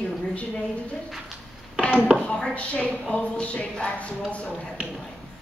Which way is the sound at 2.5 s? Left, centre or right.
Left.